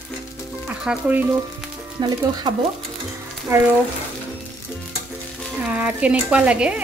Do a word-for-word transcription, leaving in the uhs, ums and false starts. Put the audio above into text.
আশা কৰিলোঁ আপোনালোকেও খাব আৰু কেনেকুৱা লাগে।